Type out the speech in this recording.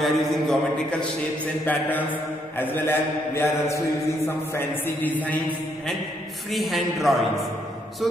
We are using geometrical shapes and patterns, as well as we are also using some fancy designs and freehand drawings. So